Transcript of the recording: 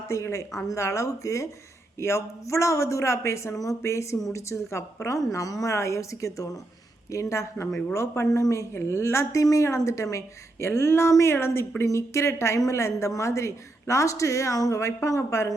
வார்த்தைகளை அந்த அளவுக்கு எவ்வளோ அவதூறாக பேசணுமோ பேசி முடித்ததுக்கப்புறம் நம்ம யோசிக்க தோணும், ஏண்டா நம்ம இவ்வளோ பண்ணோமே, எல்லாத்தையுமே இழந்துட்டோமே, எல்லாமே இழந்து இப்படி நிற்கிற டைமில் இந்த மாதிரி லாஸ்ட்டு அவங்க வைப்பாங்க பாருங்கள்.